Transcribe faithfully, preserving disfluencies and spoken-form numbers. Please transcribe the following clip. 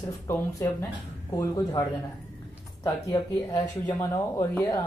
सिर्फ टोंग से अपने कोल को झाड़ देना है ताकि आपकी ऐश भी जमा ना हो और ये।